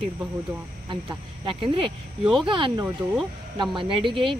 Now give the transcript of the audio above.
ಇರಬಹುದು ಅಂತ. ಯಾಕೆಂದರೆ ಯೋಗ ಅನ್ನೋದು ನಮ್ಮ ನಡಿಗೆ.